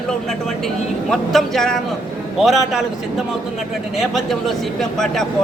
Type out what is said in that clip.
ఉన్నటువంటి ఈ మొత్తం జనాన్ని పోరాటాలకు సిద్ధమవుతున్నటువంటి నేపథ్యంలో సిపిఎం పార్టీ ఆ